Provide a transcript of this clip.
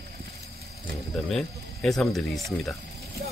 그 다음에 해삼들이 있습니다.